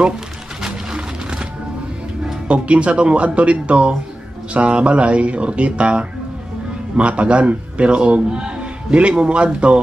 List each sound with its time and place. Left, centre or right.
2.4 s a man's voice: right